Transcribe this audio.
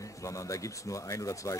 Sondern da gibt es nur ein oder zwei.